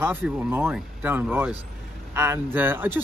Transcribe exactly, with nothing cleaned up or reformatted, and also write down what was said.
Coffee one morning down in Boys, and uh, I just.